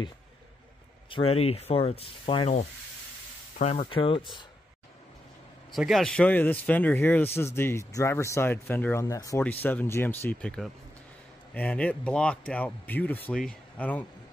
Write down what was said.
It's ready for its final primer coats. So I got to show you this fender here. This is the driver's side fender on that 47 GMC pickup, and it blocked out beautifully. I don't